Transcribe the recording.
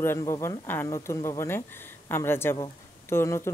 পুরান ভবন আর নতুন ভবনে আমরা যাব। তো নতুন।